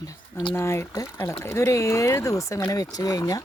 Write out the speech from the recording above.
നന്നായിട്ട് ഇളക്കുക. ഇതൊരു 7 ദിവസം ഇങ്ങനെ വെച്ച് കഴിഞ്ഞാൽ.